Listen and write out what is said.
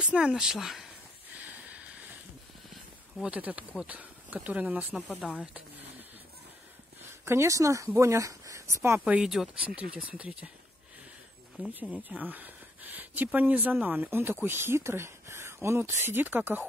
Вкусная нашла. Вот этот кот, который на нас нападает. Конечно, Боня с папой идет. Смотрите, смотрите. Видите, видите? А. Типа не за нами. Он такой хитрый. Он вот сидит как охотник.